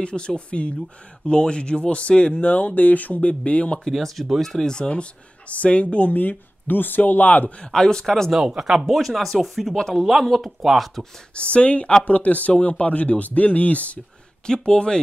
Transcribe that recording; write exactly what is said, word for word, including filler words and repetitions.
O seu filho longe de você. Não deixe um bebê, uma criança de dois, três anos, sem dormir do seu lado. Aí os caras não, acabou de nascer o filho, bota lá no outro quarto, sem a proteção e amparo de Deus. Delícia. Que povo é